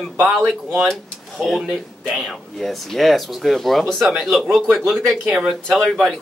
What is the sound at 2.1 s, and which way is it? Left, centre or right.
Speech, centre.